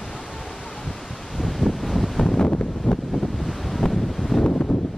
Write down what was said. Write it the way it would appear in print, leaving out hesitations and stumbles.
(no speech)